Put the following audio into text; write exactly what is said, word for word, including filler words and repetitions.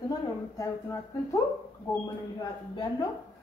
ነው የምታዩት ነው አትክልቱ። ጎመኑን ይኸው አጥቤያለሁ።